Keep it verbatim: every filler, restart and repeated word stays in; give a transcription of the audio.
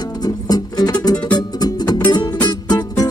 (no speech)